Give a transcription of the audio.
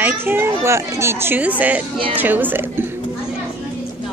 Like it? Well, you choose it. Yeah. Chose it.